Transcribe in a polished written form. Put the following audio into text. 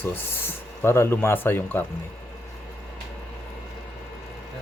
Sauce para lumasa yung karne.